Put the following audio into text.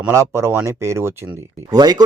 కమలాపురం అని పేరు వచ్చింది.